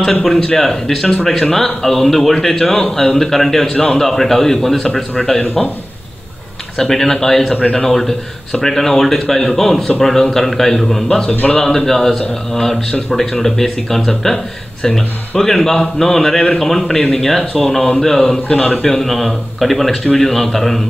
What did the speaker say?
Concept புரிஞ்சு இல்லையா? Distance ப்ரொடெக்ஷன்னா அது வந்து வோல்டேஜும் அது வந்து கரண்ட்டே வச்சு தான் வந்து ஆப்ரேட் ஆகுது. இதுக்கு வந்து செப்பரேட் செப்பரேட்டாக இருக்கும். செப்பரேட்டான காயில், செப்பரேட்டான வோல்டேஜ் காயில் இருக்கும், செப்பரேட் வந்து கரண்ட் காயில் இருக்கும் நண்பா. ஸோ இவ்வளோ தான் வந்து டிஸ்டன்ஸ் ப்ரொடெக்ஷனோட பேசிக் கான்செப்ட், சரிங்களா? ஓகே நண்பா, இன்னும் நிறைய பேர் கமெண்ட் பண்ணியிருந்தீங்க. ஸோ நான் வந்து அது வந்து நான் ரிப்ளை வந்து நான் கண்டிப்பாக நெக்ஸ்ட் வீடியோ நான் தரேன்.